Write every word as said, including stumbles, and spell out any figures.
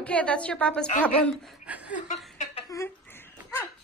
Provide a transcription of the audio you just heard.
Okay, that's your papa's problem.